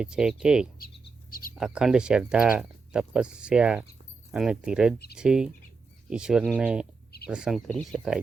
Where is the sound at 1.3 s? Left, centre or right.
Left.